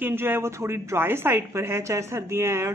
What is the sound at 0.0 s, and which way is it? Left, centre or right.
A woman's voice, right.